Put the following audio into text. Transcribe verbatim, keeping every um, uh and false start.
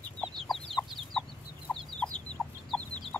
(no speech)